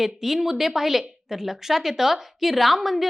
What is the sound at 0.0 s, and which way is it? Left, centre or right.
A woman's voice, centre.